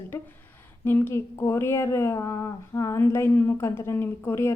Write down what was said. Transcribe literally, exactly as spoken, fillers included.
ನಿಮಗೆ courier online ಮುಖಾಂತರ ನಿಮಗೆ ಕೊರಿಯರ್.